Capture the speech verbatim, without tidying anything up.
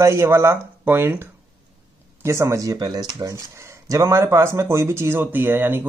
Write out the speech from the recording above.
ये वाला पॉइंट, ये समझिए पहले स्टूडेंट्स। जब हमारे पास में कोई भी चीज होती है, यानी।